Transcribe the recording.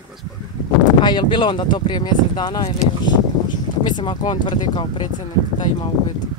Gospodin. A je li bilo onda to prije mjesec dana ili još? Mislim, ako on tvrdi kao predsjednik da ima uvid.